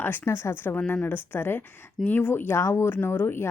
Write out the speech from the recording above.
ಅರ್ಶಿನ ಶಾಸ್ತ್ರವನ್ನು ನಡೆಸ್ತಾರೆ. ನೀವು ಯಾವ ಊರಿನವರು?